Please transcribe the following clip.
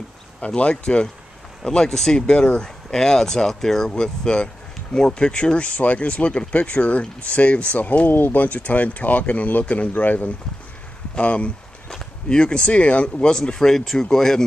I'd like to see better ads out there with more pictures, so I can just look at a picture. It saves a whole bunch of time talking and looking and driving. You can see I wasn't afraid to go ahead and